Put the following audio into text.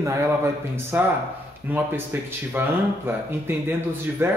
Ela vai pensar numa perspectiva ampla, entendendo os diversos